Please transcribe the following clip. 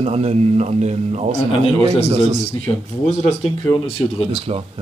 An den Außen. An den Auslässen sollten Sie es nicht hören. Wo Sie das Ding hören, ist hier drin. Ist klar.